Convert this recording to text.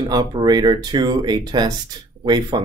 Operator to a test wavefunction.